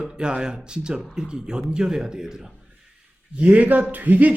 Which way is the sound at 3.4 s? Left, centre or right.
Right.